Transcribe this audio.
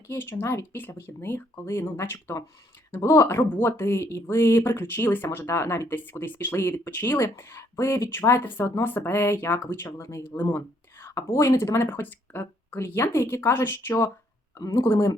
Таке, що навіть після вихідних, коли, ну, начебто не було роботи, і ви переключилися, може, да, навіть десь кудись пішли і відпочили, ви відчуваєте все одно себе як вичавлений лимон. Або іноді до мене приходять клієнти, які кажуть, що, ну, коли ми